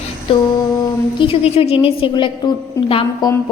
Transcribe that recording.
তো কিছু কিছু জিনিস যেগুলো একটু দাম কম।